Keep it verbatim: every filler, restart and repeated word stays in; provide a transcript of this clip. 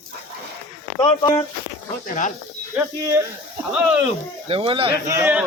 ત્રણ ત્રણ એસી. લેવું. એસી.